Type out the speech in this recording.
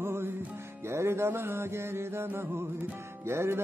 Oy, gerdana, gerdana, oy, gerdana.